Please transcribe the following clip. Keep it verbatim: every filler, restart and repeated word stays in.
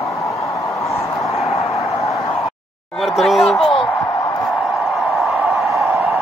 Over throw.